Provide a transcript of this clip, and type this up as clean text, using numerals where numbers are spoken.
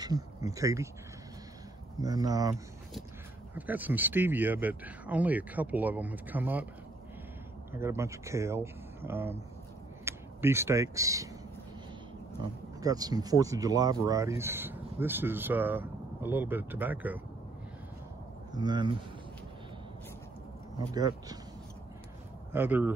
And Katie. And then I've got some stevia, but only a couple of them have come up. I got a bunch of kale, beefsteaks. I've got some 4th of July varieties. This is a little bit of tobacco. And then I've got other